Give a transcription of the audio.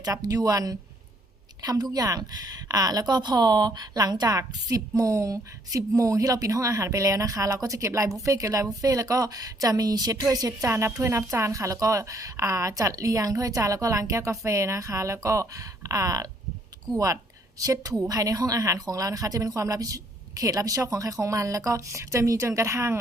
จับยวน ทำทุกอย่าง แล้วก็พอหลังจาก 10 โมง 10 โมงที่เราปิดห้องอาหารไปแล้วนะคะ เราก็จะเก็บลายบุฟเฟ่ต์เก็บลายบุฟเฟ่ต์แล้วก็จะมีเช็ดถ้วยเช็ดจานนับถ้วยนับจานค่ะ แล้วก็ จัดเรียงถ้วยจานแล้วก็ล้างแก้วกาแฟนะคะ แล้วก็ กวาดเช็ดถูภายในห้องอาหารของเรานะคะ จะเป็นความรับผิดเขตรับผิดชอบของใครของมัน แล้วก็จะมีจนกระทั่ง